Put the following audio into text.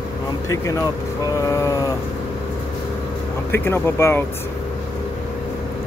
I'm picking up about